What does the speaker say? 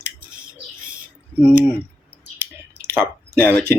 ครับ เนี่ย ชิ้น